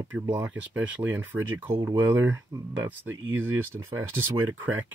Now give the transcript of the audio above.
Up your block, especially in frigid cold weather. That's the easiest and fastest way to crack